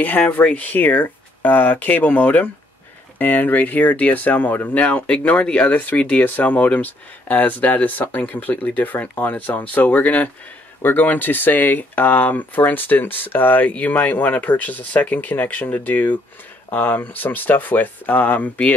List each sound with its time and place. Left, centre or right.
0.3 s speech: left